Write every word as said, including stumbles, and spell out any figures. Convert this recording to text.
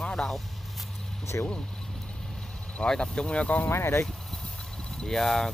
Nó đau xỉu luôn. Rồi tập trung cho con máy này đi. Thì uh,